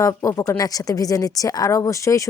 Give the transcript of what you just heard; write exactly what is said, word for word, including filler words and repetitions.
সব উপকরণ একসাথে ভেজে নিচ্ছে। আর অবশ্যই।